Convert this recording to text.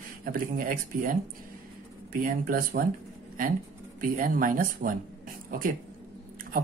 यहाँ पे लिखेंगे x P n, P n plus 1 and P n minus 1। Okay, अब।